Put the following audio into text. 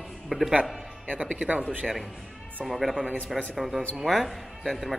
Berdebat ya, tapi kita untuk sharing. Semoga dapat menginspirasi teman-teman semua dan terima.